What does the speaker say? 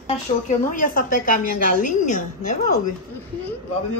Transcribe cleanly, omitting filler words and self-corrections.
Achou que eu não ia sapecar minha galinha, né, Valber? Uhum. Valber.